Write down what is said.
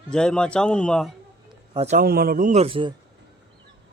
જય માં ચામુંડમાં. આ ચામુંડમાનો ડુંગર છે.